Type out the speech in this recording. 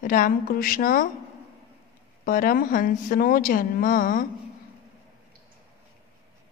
રામકૃષ્ણ પરમહંસનો જન્મ.